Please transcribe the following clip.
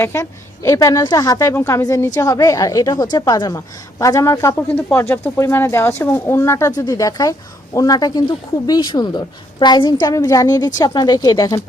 দেখেন এই প্যানেলটা হাতা এবং কামিজের নিচে হবে, আর এটা হচ্ছে পাজামা। পাজামার কাপড় কিন্তু পর্যাপ্ত পরিমাণে দেওয়া আছে এবং ওড়নাটা যদি দেখাই, ওড়নাটা কিন্তু খুবই সুন্দর। প্রাইজিংটা আমি জানিয়ে দিচ্ছি আপনাদেরকে। দেখেন।